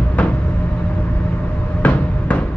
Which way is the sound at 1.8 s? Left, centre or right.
Left.